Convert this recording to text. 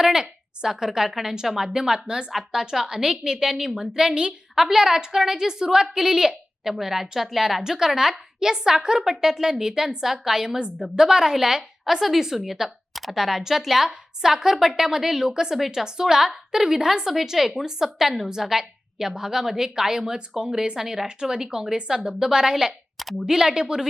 आहे. साखर कारखान्यांच्या माध्यमातूनच आत्ताच्या अनेक नेत्यांनी, मंत्र्यांनी आपल्या राजकारणाची सुरुवात केलेली आहे. त्यामुळे राज्यातल्या राजकारणात या साखर पट्ट्यातल्या नेत्यांचा कायमच दबदबा राहिलाय असं दिसून येतं. आता राज्यातल्या साखर पट्ट्यामध्ये लोकसभेच्या 16 तर विधानसभेच्या एकूण 97 जागा आहेत. या भागामध्ये कायमच काँग्रेस आणि राष्ट्रवादी काँग्रेसचा दबदबा राहिलाय. मोदी लाटेपूर्वी.